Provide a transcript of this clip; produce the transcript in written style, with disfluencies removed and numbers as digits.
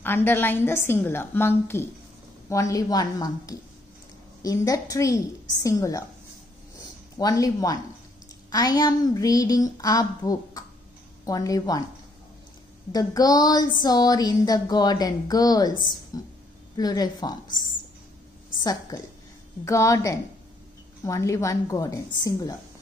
Underline the singular. Monkey, only one monkey. In the tree, singular, only one. I am reading a book, only one. The girls are in the garden. Girls, plural forms, circle. Garden, only one garden, singular.